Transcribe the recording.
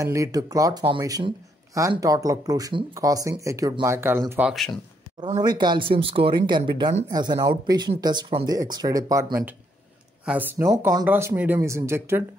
Lead to clot formation and total occlusion, causing acute myocardial infarction. Coronary calcium scoring can be done as an outpatient test from the X-ray department. As no contrast medium is injected,